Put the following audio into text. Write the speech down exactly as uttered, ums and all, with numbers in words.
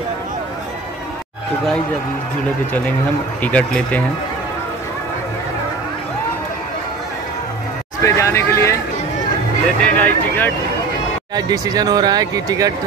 तो गाइस अभी इस झूले पे चलेंगे हम, टिकट लेते हैं। इस पे जाने के लिए लेते हैं गाइस टिकट। आज डिसीजन हो रहा है कि टिकट।